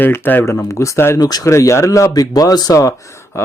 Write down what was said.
ಹೇಳ್ತಾ ಇಬಿಡ ನಮ್ಗೆ ಮುಗಿಸ್ತಾ ಇದ್ದೀನಿ ವೀಕ್ಷಕರೇ. ಯಾರೆಲ್ಲ ಬಿಗ್ ಬಾಸ್.